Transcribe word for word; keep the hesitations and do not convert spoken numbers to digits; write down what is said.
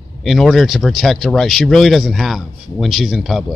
In order to protect a right she really doesn't have when she's in public.